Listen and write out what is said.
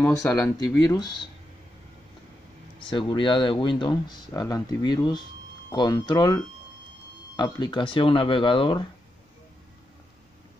Vamos al antivirus, seguridad de Windows, al antivirus, control, aplicación navegador.